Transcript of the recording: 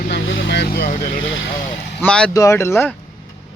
মায়ের দোয়া হোটেল না?